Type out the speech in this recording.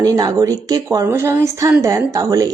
নাগরিককে কর্মসংস্থান দেন, তাহলে।